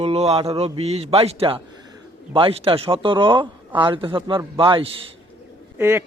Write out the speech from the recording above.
16, 18, 20, 22টা, 22টা, 17 আর হইতেছে আপনার 22। এই।